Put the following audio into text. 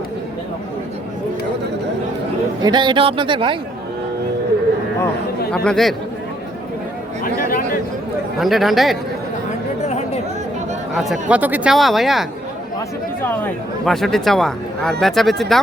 এটাও আপনাদের ভাই? ও, আপনাদের 100 100। আচ্ছা, কত কি চাওয়া ভাইয়া? 62 চাওয়া। আর বেচা বেচির দাম?